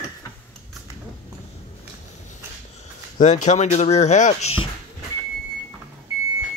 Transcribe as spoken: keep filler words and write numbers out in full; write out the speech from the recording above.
Then coming to the rear hatch.